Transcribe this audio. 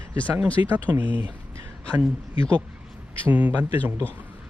이제 쌍용 스위타톰이 한 6억 중반대 정도.